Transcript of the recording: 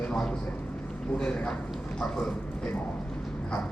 100%พูดได้เลยครับ confirm เป็นหมอนะครับ